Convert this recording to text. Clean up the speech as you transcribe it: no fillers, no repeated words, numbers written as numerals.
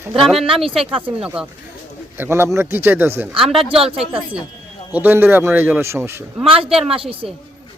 গ্রামের নাম ইসাই কাসিমনগর। এখন আপনারা কি চাইতেছেন? আমরা জল চাইতাছি। কতদিন ধরে আপনার এই জলের সমস্যা? মাস 1.5 মাস হইছে।